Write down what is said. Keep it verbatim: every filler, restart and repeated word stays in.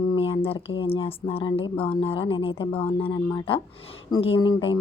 మీ అందరికీ. ఏం చేస్తున్నారండి? బాగున్నారా? నేనైతే బాగున్నాను అనమాట. ఇంక ఈవినింగ్ టైం.